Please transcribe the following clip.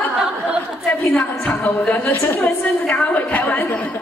在平常的场合，我都要说，请你们孙子赶快回台湾。